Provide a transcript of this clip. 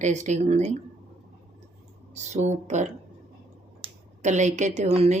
టేస్టీగా ఉంది, సూపర్. ఒక లైక్ అయితే ఉంది.